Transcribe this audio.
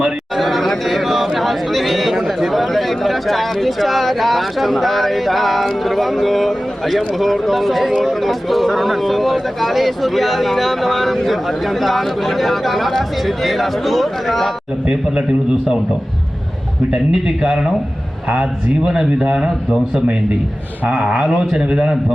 అయం ముహూర్తం సుముహూర్తమస్తు. కాళే సూర్యాదీనాం నవానాం సిద్ధిరస్తు. పేపర్ల టీవీలు చూస్తూ ఉంటాం. వీటన్నిటి కారణం ఆ జీవన విధానం ధ్వంసమైంది, ఆ ఆలోచన విధానం.